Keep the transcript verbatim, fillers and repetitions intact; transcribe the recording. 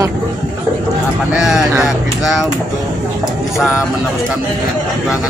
Harapannya ya kita untuk bisa meneruskan perjuangan.